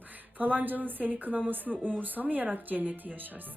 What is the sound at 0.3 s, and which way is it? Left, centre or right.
A woman's voice, right.